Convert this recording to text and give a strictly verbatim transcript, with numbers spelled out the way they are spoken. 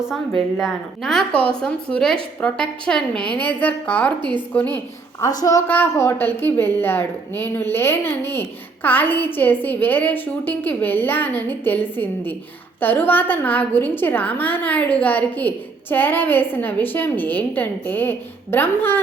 కోసం వెళ్ళాను. నా కోసం సురేష్ production manager car తీసుకుని అశోకా హోటల్కి వెళ్ళాడు. నేను లేనని, ఖాళీ చేసి వేరే షూటింగ్కి వెళ్ళానని తెలిసింది. తరువాత నా గురించి రామానాయుడు గారికి చేరవేసిన విషయం ఏంటంటే, బ్రహ్మా.